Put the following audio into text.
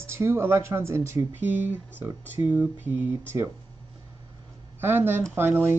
2 electrons in 2p, so 2p2. And then finally,